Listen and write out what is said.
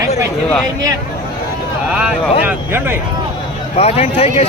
બાજણ થઈ ગઈ.